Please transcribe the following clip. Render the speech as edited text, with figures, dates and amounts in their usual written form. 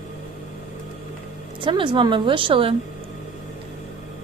Це ми з вами вишили.